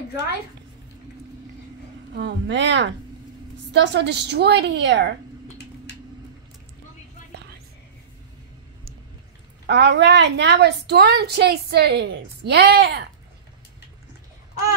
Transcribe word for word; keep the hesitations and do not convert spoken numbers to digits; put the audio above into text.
Drive. Oh man, stuff's are destroyed here. All right, now we're storm chasers. Yeah.